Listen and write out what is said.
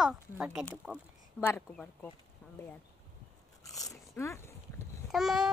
Porque tú comes. Barko, barko. Ano ba yan? Tama.